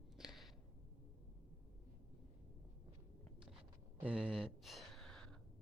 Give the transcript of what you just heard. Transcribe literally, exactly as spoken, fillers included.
Evet.